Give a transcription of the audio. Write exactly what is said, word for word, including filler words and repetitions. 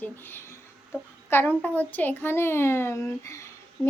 তো কারণটা হচ্ছে এখানে।